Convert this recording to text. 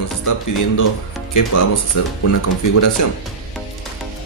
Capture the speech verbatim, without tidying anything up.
Nos está pidiendo que podamos hacer una configuración.